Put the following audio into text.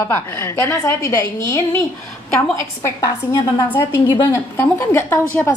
Apa? Karena saya tidak ingin nih kamu ekspektasinya tentang saya tinggi banget. Kamu kan nggak tahu siapa.